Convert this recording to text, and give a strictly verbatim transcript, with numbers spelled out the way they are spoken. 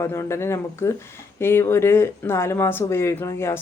അതുകൊണ്ട് തന്നെ നമുക്ക് ഈ ഒരു നാല് മാസം ഉപയോഗിക്കുന്ന ഗ്യാസ്.